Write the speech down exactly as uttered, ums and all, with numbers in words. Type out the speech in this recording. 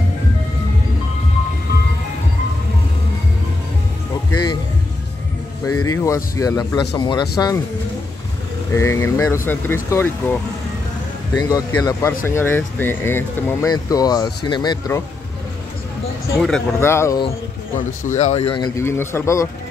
Ok, me dirijo hacia la Plaza Morazán, en el mero centro histórico. Tengo aquí a la par, señores, este, en este momento a Cine Metro, muy recordado cuando estudiaba yo en el Divino Salvador.